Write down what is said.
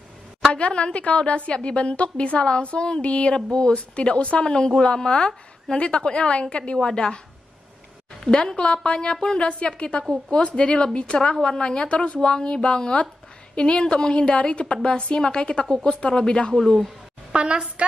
Agar nanti kalau udah siap dibentuk bisa langsung direbus, tidak usah menunggu lama, nanti takutnya lengket di wadah. Dan kelapanya pun udah siap kita kukus, jadi lebih cerah warnanya, terus wangi banget. Ini untuk menghindari cepat basi, makanya kita kukus terlebih dahulu. Panaskan.